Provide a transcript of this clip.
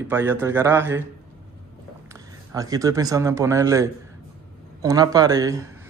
Y para allá está el garaje. Aquí estoy pensando en ponerle una pared.